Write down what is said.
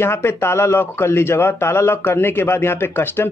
यहाँ पे ताला लॉक कर लीजिएगा। ताला लॉक करने के बाद यहाँ पे कस्टम।